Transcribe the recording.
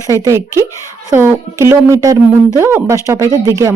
అయితే ఎక్కి so kilometre ముందు బస్ స్టాప్ అయితే దిగాము.